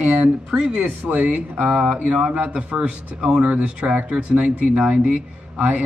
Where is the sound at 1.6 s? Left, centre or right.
Centre.